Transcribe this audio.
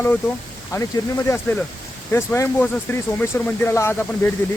आलो होतो आणि चिरणीमध्ये असलेलं हे स्वयंभू असं श्री सोमेश्वर मंदिराला आज आपण भेट दिली.